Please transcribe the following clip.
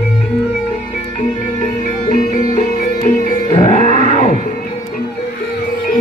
Wow.